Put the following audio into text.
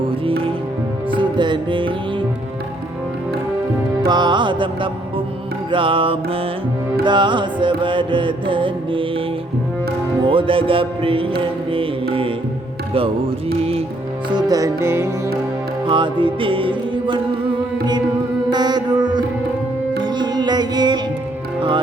கௌரி சுதனே பாதம் நம்பும் ராம தாசவரதனே மோதக பிரியனே கௌரி சுதனே ஆதிதேவன் நின்னருள் இல்லையே.